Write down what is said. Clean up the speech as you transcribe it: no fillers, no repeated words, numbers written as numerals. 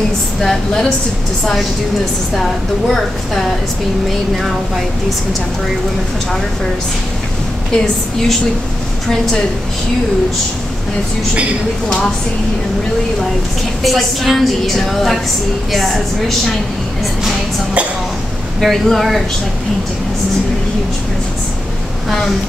That led us to decide to do this is that the work that is being made now by these contemporary women photographers is usually printed huge, and it's usually really glossy and really like it's like candy, you know, like plexi. Yeah. So it's very shiny and it hangs on the wall. Very large, like painting, has this really huge presence.